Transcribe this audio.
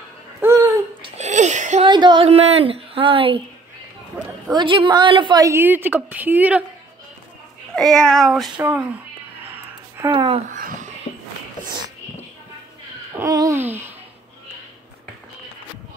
Hi, Dogman. Hi. Would you mind if I use the computer? Yeah, sure.